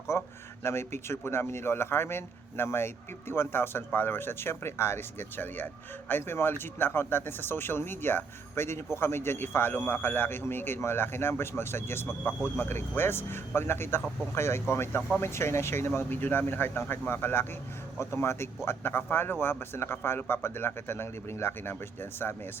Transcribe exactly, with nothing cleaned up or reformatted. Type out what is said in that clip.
Ko na may picture po namin ni Lola Carmen na may fifty-one thousand followers at syempre Aris Gatchalian. Ayun po yung mga legit na account natin sa social media. Pwede niyo po kami dyan i-follow, mga kalaki, humingi kayo ng mga lucky numbers, mag-suggest, magpa-code, mag-request. Pag nakita ko po kayo ay comment ng comment, share ng share ng mga video namin, heart ng heart, mga kalaki. Automatic po at naka-follow ha. Basta naka-follow, papadala kita ng libreng lucky numbers dyan sa message.